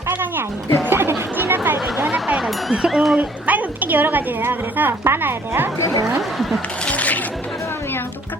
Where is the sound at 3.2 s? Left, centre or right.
Right.